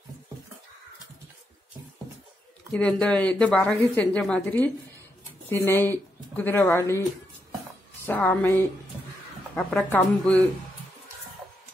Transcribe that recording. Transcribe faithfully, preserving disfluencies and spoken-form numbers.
இது இந்த இது வரகு செஞ்ச மாதிரி திணை, குதிரைவாலி, சாமை, அப்புறம் கம்பு.